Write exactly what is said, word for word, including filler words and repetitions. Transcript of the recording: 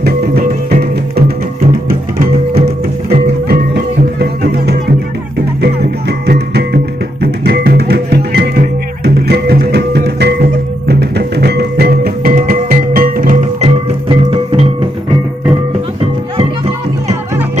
(no speech)